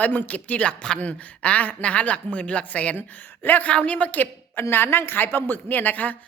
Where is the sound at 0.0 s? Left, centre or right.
Left.